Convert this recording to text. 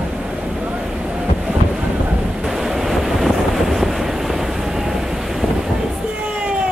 (no speech)